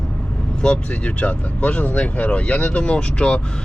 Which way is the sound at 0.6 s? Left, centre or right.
Left.